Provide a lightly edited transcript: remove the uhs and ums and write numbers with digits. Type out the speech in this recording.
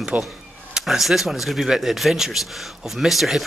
Simple. And so this one is going to be about the adventures of Mr. Hipper.